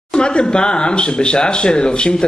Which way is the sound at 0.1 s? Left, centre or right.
Left.